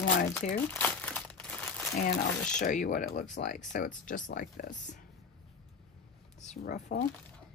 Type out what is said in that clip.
Wanted to. And I'll just show you what it looks like. So it's just like this. It's ruffle.